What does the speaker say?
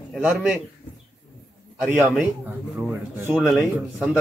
எல்லாருமே அறியாமை, சூழ்நிலை, சந்தர்ப்பம்.